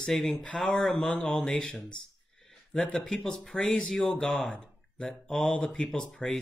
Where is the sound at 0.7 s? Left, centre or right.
Left.